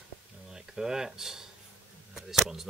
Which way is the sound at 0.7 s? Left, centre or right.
Centre.